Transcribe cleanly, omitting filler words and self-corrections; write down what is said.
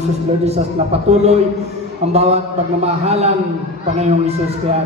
Lord Jesus, na patuloy ang bawat pagmamahalan, Panginoong Hesus. Kaya